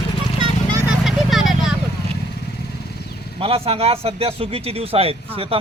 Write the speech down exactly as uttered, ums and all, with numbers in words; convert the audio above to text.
फक्त आम्ही दादासाठीच आलेलो आहोत. मला सांगा, सध्या सुगीचे दिवस आहेत, शेता.